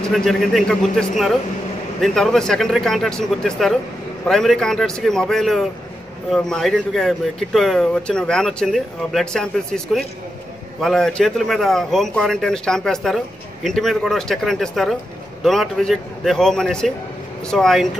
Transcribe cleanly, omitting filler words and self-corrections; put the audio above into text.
జరిగింది. ఇంకా గుర్తిస్తున్నారు. దీని తర్వాత సెకండరీ కాంటాక్ట్స్ని గుర్తిస్తారు. ప్రైమరీ కాంటాక్ట్స్కి mobile identify kit వచ్చిన వ్యాన్ వచ్చింది. బ్లడ్ శాంపిల్స్ తీసుకుని వాళ్ళ చేతుల మీద home quarantine stamp వేస్తారు. ఇంటి మీద కూడా sticker అంటిస్తారు, do not visit the home అనేసి. సో ఆ ఇంట్లో.